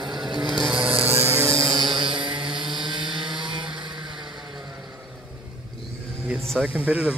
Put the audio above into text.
You get so competitive